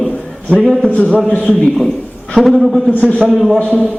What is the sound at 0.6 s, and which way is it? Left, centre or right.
Speech, centre.